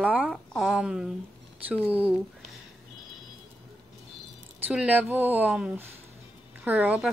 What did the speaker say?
lot to level her up.